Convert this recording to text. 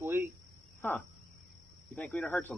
Sweet. Huh. You think we'd have heard some?